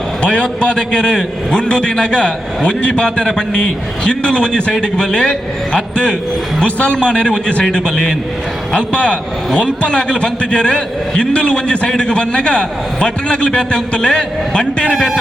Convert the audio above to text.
ಭಯೋತ್ಪಾದಕರು ಗುಂಡು ದಿನಗ ಒಂಜಿ ಪಾತೆರ ಪಣ್ಣಿ, ಹಿಂದುಲು ಒಂಜಿ ಸೈಡ್ಗೆ ಬಲೆ, ಅತ್ತು ಮುಸಲ್ಮಾನರು ಒಂಜಿ ಸೈಡ್ ಬಲೆ. ಅಲ್ಪ ಒಲ್ಪಲಾಗಲು ಪಂತಜರು ಹಿಂದುಲು ಒಂಜಿ ಸೈಡ್ಗೆ ಬಂದಾಗ ಭಟ್ರನಗಲು ಬೇತೆ ಉಂತಲೆ, ಬಂಟೇರು ಬೇತೆ.